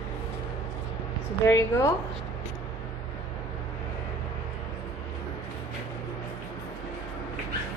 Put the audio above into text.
So there you go.